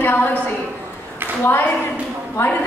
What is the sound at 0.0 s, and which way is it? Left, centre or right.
Speech, left.